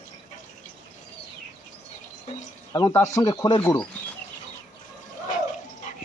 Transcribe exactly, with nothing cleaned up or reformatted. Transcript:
এবং তার সঙ্গে খোলের গুঁড়ো।